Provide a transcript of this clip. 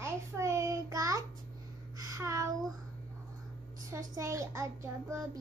I forgot how to say a double.